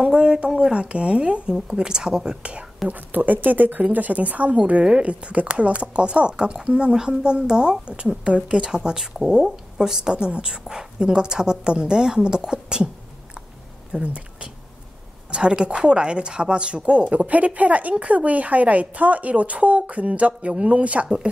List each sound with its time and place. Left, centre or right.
0.0 s a woman's voice: right
2.9 s a woman's voice: right; by 10.1 s centre
10.1 s a woman's voice: right
14.0 s speech: right